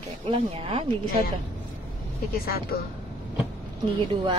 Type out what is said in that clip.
Oke, ulang ya, gigi 1. Gigi 1. Gigi 2.